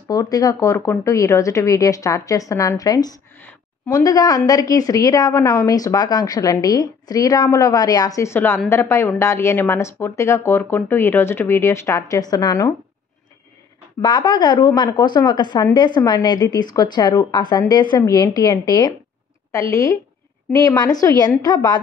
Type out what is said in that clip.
పూర్తిగా కోరుకుంటూ ఈ రోజుటి వీడియో స్టార్ట్ చేస్తున్నాను ఫ్రెండ్స్. ముందుగా అందరికీ శ్రీరామనవమి శుభాకాంక్షలండి. శ్రీరాముల వారి ఆశీస్సులు అందరిపై ఉండాలి అని మనస్ఫూర్తిగా కోరుకుంటూ ఈ రోజుటి వీడియో స్టార్ట్ చేస్తున్నాను. బాబా గారు మన కోసం ఒక సందేశం అనేది తీసుకొచ్చారు. ఆ సందేశం ఏంటి అంటే, తల్లి, నీ మనసు ఎంత బాధ